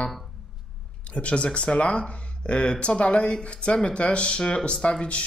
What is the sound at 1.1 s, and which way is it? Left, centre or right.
Speech, left.